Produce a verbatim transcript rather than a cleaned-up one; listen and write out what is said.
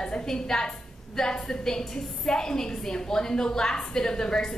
I think that's, that's the thing, to set an example. And in the last bit of the verse,